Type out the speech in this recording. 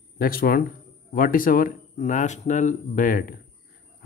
Next one, what is our national bird?